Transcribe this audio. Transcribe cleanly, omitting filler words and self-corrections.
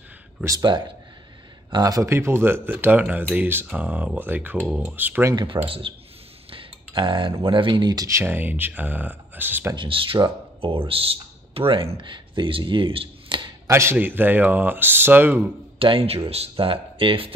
Respect. For people that don't know, these are what they call spring compressors. And whenever you need to change a suspension strut or a spring, these are used. Actually, they are so dangerous that if